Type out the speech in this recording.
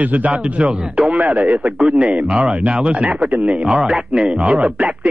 His adopted children. Don't matter. It's a good name. All right. Now, listen. An African name. All right. A black name. It's All right. a black thing.